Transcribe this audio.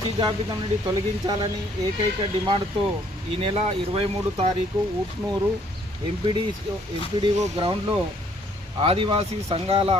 జాబితా నుండి తొలగించాలని ఏకైక డిమాండ్తో ఈ నెల 23 తారీఖు ఉట్నూరు ఎంపీడీఓ గ్రౌండ్లో ఆదివాసీ సంఘాల